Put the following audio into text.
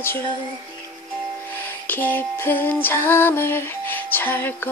아주 깊은 잠을 잘.